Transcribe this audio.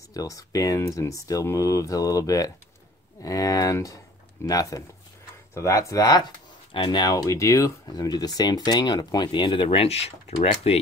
Still spins and still moves a little bit, and nothing. So that's that. And now what we do is I'm going to do the same thing. I'm going to point the end of the wrench directly at